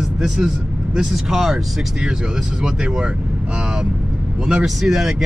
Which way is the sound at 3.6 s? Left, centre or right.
Right.